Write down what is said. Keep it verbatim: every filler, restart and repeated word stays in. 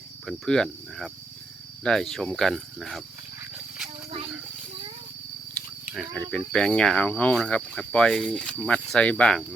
เพื่อนๆนะครับ ได้ชมกันนะครับ อ่าอาจจะเป็นแปลงหญ้าของเฮานะครับให้ปล่อยมัดใส่บ้าง